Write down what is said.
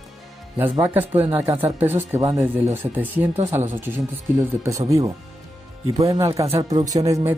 Las vacas pueden alcanzar pesos que van desde los 700 a los 800 kilos de peso vivo y pueden alcanzar producciones medias.